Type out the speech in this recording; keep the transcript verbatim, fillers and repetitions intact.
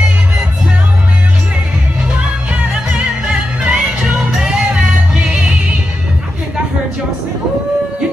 Baby, tell me please, what can I be that made you mad at me? I think I heard y'all sing. You